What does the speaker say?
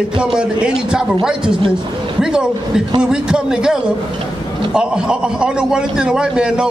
Come under any type of righteousness, when we come together, on the one thing the white man know.